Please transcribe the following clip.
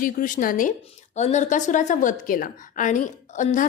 श्रीकृष्णाने नरकासुराचा वध केला आणि अंधार.